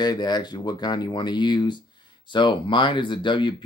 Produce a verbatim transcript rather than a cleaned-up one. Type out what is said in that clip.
They ask you what kind you want to use. So mine is a W P.